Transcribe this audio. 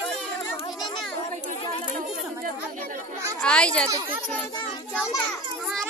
आई जाते पीछे।